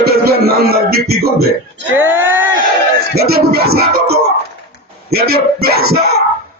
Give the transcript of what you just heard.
বেচবে, নান্দাল বিক্রি করবে। এতে পেশা কত, এতে পেশা।